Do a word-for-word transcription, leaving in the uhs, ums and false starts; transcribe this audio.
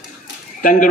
தங்கள்.